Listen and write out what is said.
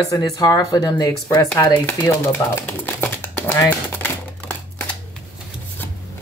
It's hard for them to express how they feel about you, right?